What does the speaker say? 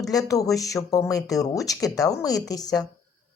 Для того, щоб помити ручки та вмитися.